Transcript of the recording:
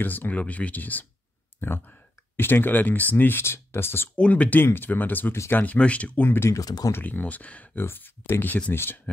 Dass es unglaublich wichtig ist. Ja. Ich denke allerdings nicht, dass das unbedingt, wenn man das wirklich gar nicht möchte, unbedingt auf dem Konto liegen muss. Denke ich jetzt nicht.